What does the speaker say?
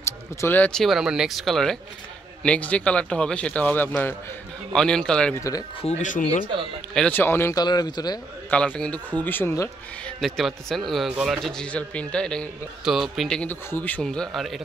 তো চলে যাচ্ছি এবার আমরা নেক্সট কালারে। নেক্সট যে কালারটা হবে সেটা হবে আপনার অনিয়ন কালারের ভিতরে, খুবই সুন্দর। এটা হচ্ছে অনিয়ন কালারের ভিতরে, কালারটা কিন্তু খুবই সুন্দর দেখতে পাচ্ছেন। গলার যে ডিজিটাল প্রিন্টটা, এটা তো প্রিন্টটা কিন্তু খুবই সুন্দর। আর এটা